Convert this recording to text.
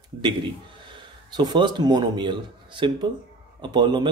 Degree. So first monomial, simple, a polynomial.